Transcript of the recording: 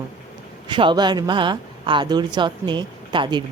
সবার মা আদর যত্নে তাদের।